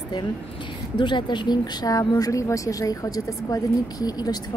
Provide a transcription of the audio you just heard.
Tym. Duża też większa możliwość, jeżeli chodzi o te składniki, ilość.